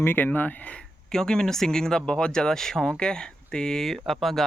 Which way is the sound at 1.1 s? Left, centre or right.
Centre.